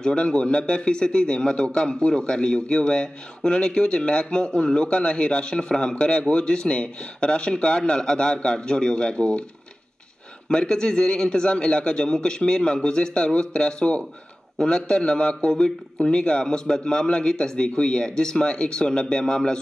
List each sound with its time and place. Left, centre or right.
0.0 s a man's voice: centre
10.5 s a man's voice: centre